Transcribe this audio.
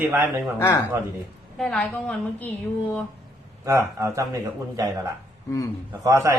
หลายปานใดมา ก็ดี ได้หลายกว่างวดเมื่อกี้อยู่ ๆ เออเอาจำนี่ก็อุ่นใจแล้วล่ะ ขอใส่